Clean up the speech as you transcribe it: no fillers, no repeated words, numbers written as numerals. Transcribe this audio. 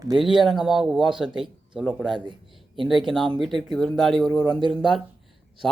வெளியரங்கமாக உபவாசத்தை சொல்லக்கூடாது. இன்றைக்கு நாம் வீட்டிற்கு விருந்தாளி ஒருவர் வந்திருந்தால்.